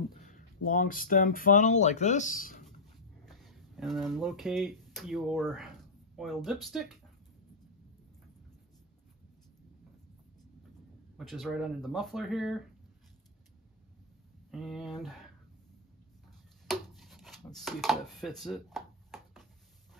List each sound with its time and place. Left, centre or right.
0.2 s speech: left
3.3 s speech: centre
11.1 s speech: centre
14.5 s speech: centre
16.6 s chopping: centre